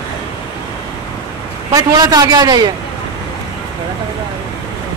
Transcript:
भाई थोड़ा सा आगे आ जाइए।